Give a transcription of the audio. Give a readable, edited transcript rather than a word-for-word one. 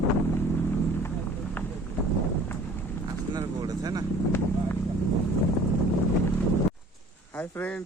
असणार गोडच आहे ना. Hi friend.